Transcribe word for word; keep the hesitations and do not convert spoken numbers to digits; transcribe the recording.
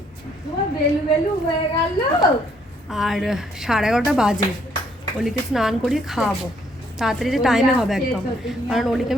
তোমার বেলু বেলু হয়ে গেল। আর সাড়ে এগারোটা বাজে, অলিকে স্নান করিয়ে খাওয়াবো তাড়াতাড়ি, যে টাইমে হবে একদম, কারণ অলিকে।